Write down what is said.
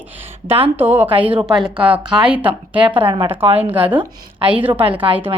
దాంతో ఒక 5 రూపాయల కాగితం, పేపర్ అనమాట, కాయిన్ కాదు, 5 రూపాయల కాగితం.